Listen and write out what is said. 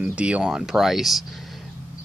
Deal on price.